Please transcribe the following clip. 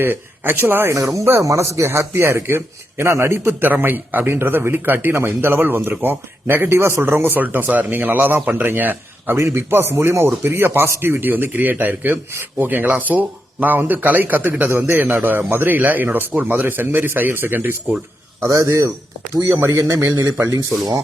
ஆக்சுவலா எனக்கு ரொம்ப மனசுக்கு ஹாப்பியா இருக்கு. ஏன்னா நடிப்பு திறமை அப்படின்றத வெளிக்காட்டி நம்ம இந்த லெவல் வந்திருக்கோம். நெகட்டிவா சொல்றவங்க சொல்லிட்டோம் சார், நீங்க நல்லா தான் பண்றீங்க அப்படின்னு பிக் பாஸ் மூலியமா ஒரு பெரிய பாசிட்டிவிட்டி வந்து கிரியேட் ஆயிருக்கு. ஓகேங்களா? ஸோ நான் வந்து கலை கத்துக்கிட்டது வந்து என்னோட மதுரையில என்னோட school Madurai Saint Mary's higher secondary school, அதாவது தூய மரியன்னை மேல்நிலை பள்ளின்னு சொல்லுவோம்.